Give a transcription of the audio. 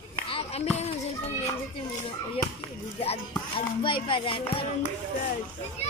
Ambil ang cellphone niya sa mo uyap giga agbay pa sa.